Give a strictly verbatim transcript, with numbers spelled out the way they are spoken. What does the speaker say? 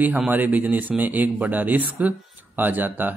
हमारे बिजनेस में एक बड़ा रिस्क आ जाता है।